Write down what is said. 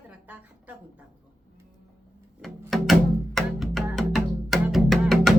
딱 합다군딱으로.